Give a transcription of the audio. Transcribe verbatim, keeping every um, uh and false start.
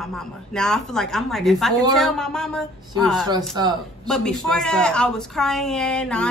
My mama. Now I feel like I'm like, before, if I can tell my mama, she was uh, stressed out. But before that, out. I was crying.